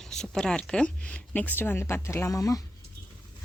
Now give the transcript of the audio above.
சூப்பராக இருக்குது. நெக்ஸ்ட்டு வந்து பார்த்துடலாமாம்மா?